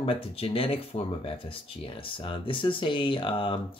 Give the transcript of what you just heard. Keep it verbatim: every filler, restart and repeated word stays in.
About the genetic form of F S G S. Uh, this is a um,